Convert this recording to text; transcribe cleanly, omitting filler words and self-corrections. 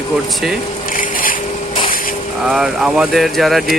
করছি। আর আমাদের যারা।